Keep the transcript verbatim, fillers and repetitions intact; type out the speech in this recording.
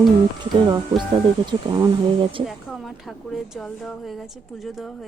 মুখ চোখের অবস্থা দেখেছো কেমন হয়ে গেছে। দেখো আমার ঠাকুরের জল দেওয়া হয়ে গেছে, পুজো দেওয়া হয়ে।